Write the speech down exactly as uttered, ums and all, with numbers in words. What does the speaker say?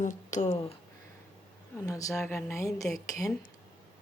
মতো কোনো জায়গা নাই, দেখেন।